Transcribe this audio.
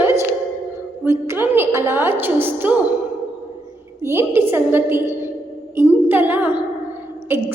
విక్రమ్ని అలా చూస్తూ, ఏంటి సంగతి ఇంతలా?